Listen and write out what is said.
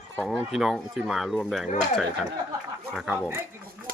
ของพี่น้องที่มาร่วมแรงร่วมใจกัน นะครับผม